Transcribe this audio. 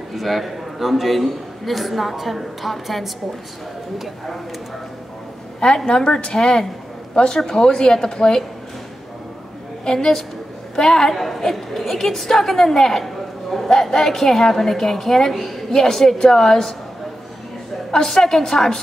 Zach. And I'm Jaden. And this is not top 10 sports. Here we go. At number 10, Buster Posey at the plate. And this bat, it gets stuck in the net. That can't happen again, can it? Yes, it does. A second time.